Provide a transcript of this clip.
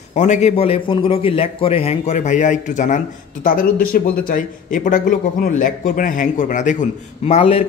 অনেকেই বলে ফোনগুলো কি ল্যাগ করে, হ্যাং করে, ভাইয়া একটু জানান। তো তাদের উদ্দেশ্যে বলতে চাই, এই প্রোডাক্টগুলো কখনো ল্যাগ করবে না, হ্যাং করবে না। দেখুন মালের।